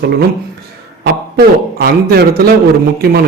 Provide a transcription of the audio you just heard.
சொல்லணும். அப்போ அந்த இடத்துல ஒரு முக்கியமான